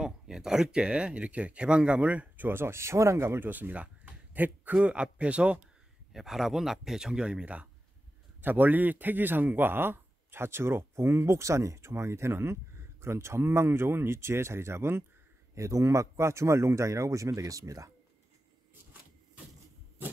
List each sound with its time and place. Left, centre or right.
0.0 s speech: centre
6.1 s speech: centre; by 17.9 s right